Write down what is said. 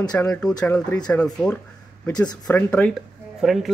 Channel 2, channel 3, channel 4, which is front right, front.